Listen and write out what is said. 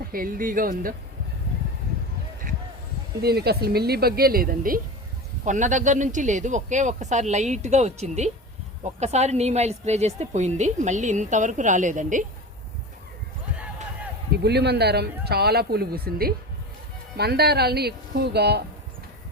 హెల్దీగా ఉందో. దీనికి అసలు మిల్లీ బగ్గే లేదండి, కొన్న దగ్గర నుంచి లేదు. ఒకే ఒక్కసారి లైట్గా వచ్చింది. ఒక్కసారి neem oil spray చేస్తే పోయింది, మళ్ళీ ఇంతవరకు రాలేదండి. ఈ బుల్లి మందారం చాలా పూలు పూసింది. మందారాలని ఎక్కువగా